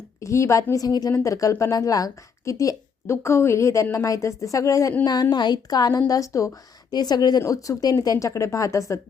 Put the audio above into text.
ही बातमी सांगितल्यानंतर कल्पनाला किती दुःख होईल हे त्यांना माहीत असते. सगळ्यांना इतका आनंद असतो, ते सगळेजण उत्सुकतेने त्यांच्याकडे पाहत असतात.